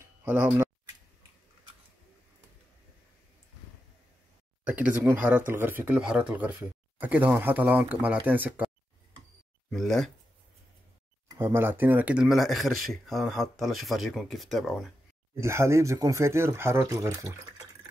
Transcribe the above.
هلا هون أكيد لازم يكون بحرارة الغرفة، كله بحرارة الغرفة. أكيد هون نحط هلا هون ملعقتين سكر، بسم الله، ملعقتين. أكيد الملح آخر شيء. هلا نحط، هلا شوف فرجيكم كيف تتابعونا. الحليب لازم يكون فاتر بحرارة الغرفة.